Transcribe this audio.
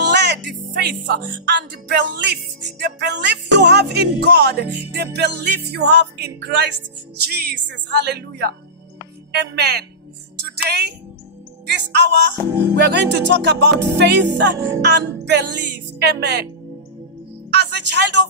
Led faith and belief. The belief you have in God, the belief you have in Christ Jesus. Hallelujah. Amen. Today, this hour, we are going to talk about faith and belief. Amen. As a child of